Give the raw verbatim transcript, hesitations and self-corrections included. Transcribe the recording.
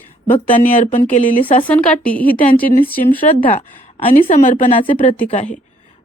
भक्तांनी अर्पण केलेली सासनकाठी ही त्यांची निस्सीम श्रद्धा आणि समर्पणाचे प्रतीक आहे.